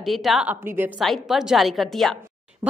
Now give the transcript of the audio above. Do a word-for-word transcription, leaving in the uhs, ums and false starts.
Data अपनी website पर जारी कर दिया।